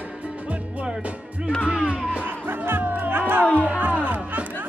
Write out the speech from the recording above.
Footwork routine. Oh yeah!